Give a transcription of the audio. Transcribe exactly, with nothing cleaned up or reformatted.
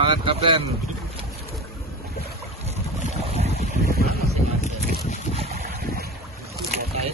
Semangat, Kapten.